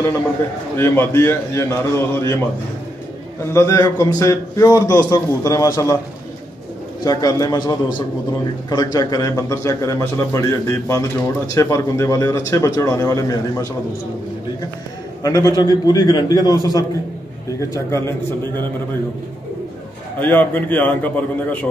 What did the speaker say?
Number पे और ये मादी है, ये नर है दोस्तों और ये मादी है। अल्लाह के हुक्म से प्योर दोस्तों कबूतर है माशाल्लाह। चेक कर लें माशाल्लाह दोस्तों, कबूतरों की खड़क चेक करें, बंदर चेक करें माशाल्लाह, बड़ी हड्डी, बंद जोड़, अच्छे पर कुंदे वाले और अच्छे बच्चे उड़ाने वाले मेयारी माशाल्लाह दोस्तों, ठीक है। अंडे बच्चों की पूरी गारंटी है दोस्तों सबकी, ठीक है। चेक कर लें, तसल्ली करें मेरे भाइयों। आइए आपको इनकी आंख का पर कुंदे का शौक।